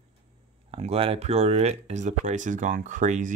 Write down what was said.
I'm glad I pre-ordered it as the price has gone crazy.